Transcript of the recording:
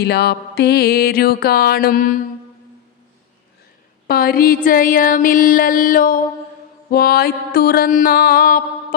പേരു കാണും. പരിചയമില്ലല്ലോ വായ്ത്തുറന്നാ.